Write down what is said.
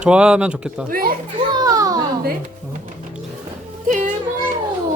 좋아하면 좋겠다. 왜? 우와. 네? 대박.